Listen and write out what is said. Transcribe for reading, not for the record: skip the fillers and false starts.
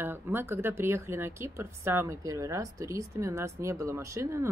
Мы, когда приехали на Кипр в самый первый раз туристами, у нас не было машины, но